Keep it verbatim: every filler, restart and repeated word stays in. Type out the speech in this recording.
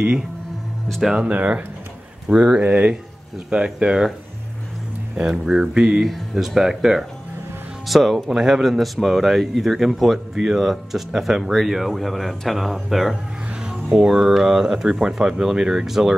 Is down there, rear A is back there, and rear B is back there. So when I have it in this mode, I either input via just F M radio, we have an antenna up there, or uh, a three point five millimeter auxiliary.